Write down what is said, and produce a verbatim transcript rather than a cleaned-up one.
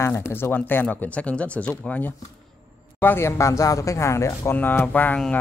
Này, cái dâu anten và quyển sách hướng dẫn sử dụng các bác nhé. Các bác thì em bàn giao cho khách hàng đấy ạ, con vang.